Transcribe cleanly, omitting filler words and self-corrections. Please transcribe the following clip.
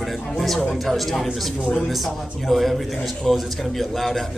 This whole entire stadium is full, and this, everything is closed. It's going to be a loud atmosphere.